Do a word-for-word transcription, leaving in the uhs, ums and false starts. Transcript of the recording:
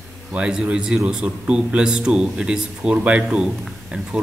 Y zero is zero, so two plus two, it is four by two, and four.